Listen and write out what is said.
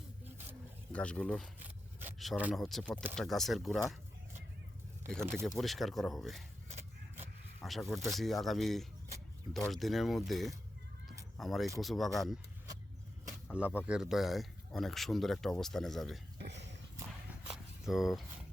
গাছগুলো সরানো হচ্ছে, প্রত্যেকটা গাছের গোড়া এখান থেকে পরিষ্কার করা হবে। আশা করতেছি আগামী 10 দিনের মধ্যে আমার এই কচু বাগান আল্লাহ পাকের দয়ায় অনেক সুন্দর একটা অবস্থানে যাবে। তো।